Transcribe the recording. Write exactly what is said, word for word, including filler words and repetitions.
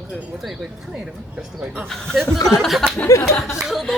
그 뭐죠 이거 차의 이름은? 베스트 바이크. 아, 베스트 바이크. 그래서.